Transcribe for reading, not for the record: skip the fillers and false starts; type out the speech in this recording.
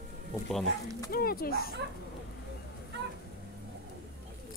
Opano. No to już.